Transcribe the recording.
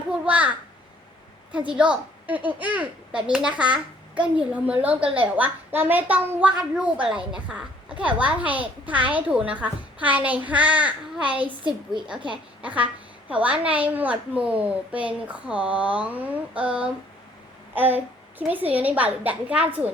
พูดว่า ทันจิโร่อืมอืมอืมแบบนี้นะคะ ก็เดี๋ยวเรามาเริ่มกันเลยว่า เราไม่ต้องวาดรูปอะไรนะคะโอเคว่าทายให้ถูกนะคะ ภายใน5ภายใน10วิโอเคนะคะ แต่ว่าในหมวดหมู่เป็นของ คิเมสึโยนิบะหรือดาบพิฆาตอสูร